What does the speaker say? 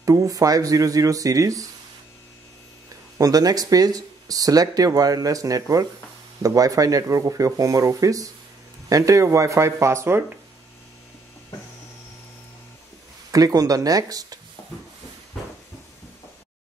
2500 series. On the next page, select your wireless network, the Wi-Fi network of your home or office. Enter your Wi-Fi password. Click on the next.